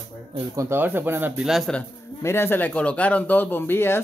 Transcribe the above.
El contador se pone en la pilastra. Miren, se le colocaron dos bombillas.